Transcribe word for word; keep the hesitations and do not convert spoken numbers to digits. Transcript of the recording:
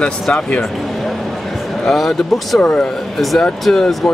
Let's stop here. Uh, the bookstore, uh, is that uh, is going.